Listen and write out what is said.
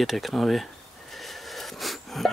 Der Knabe.